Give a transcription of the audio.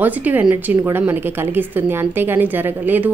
Positive ఎనర్జీని కూడా మనకి కలిగిస్తుంది. అంతేగాని జరగలేదు.